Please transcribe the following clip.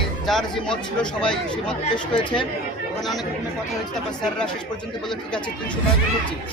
যার যে মত ছিল সবাই সে মত পেশ করেছে। ওখানে অনেক রকমের কথা হয়েছে। তারপর স্যাররা শেষ পর্যন্ত বললো ঠিক আছে 300 টাকা করে হচ্ছে।